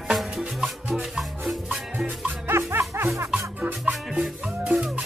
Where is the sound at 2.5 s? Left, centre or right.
Right.